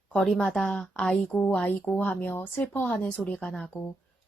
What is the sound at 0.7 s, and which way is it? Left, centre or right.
Speech, centre.